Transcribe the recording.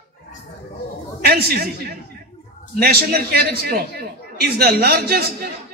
NCC, National Cadet Corps, is the largest